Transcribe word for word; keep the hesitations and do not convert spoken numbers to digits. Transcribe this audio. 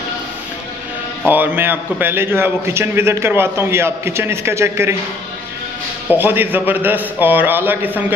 और मैं आपको पहले जो है वो किचन विज़िट करवाता हूँ। ये आप किचन इसका चेक करें, बहुत ही ज़बरदस्त और आला किस्म का।